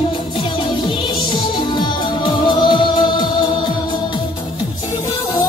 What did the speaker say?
叫我一声老婆。只管我。